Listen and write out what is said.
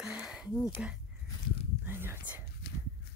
Ника. Пойдемте.